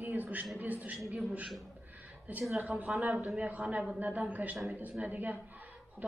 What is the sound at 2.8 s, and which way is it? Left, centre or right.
A man's voice, right.